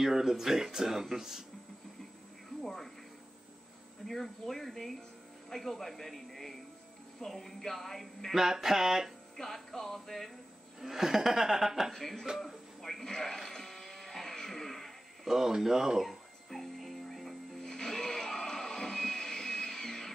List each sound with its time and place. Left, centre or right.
0.0 s speech: centre
2.6 s television: centre
4.0 s speech: centre
8.4 s speech: centre
9.4 s speech: centre
10.8 s speech: centre
12.8 s a sound: centre
15.2 s speech: centre
16.1 s music: centre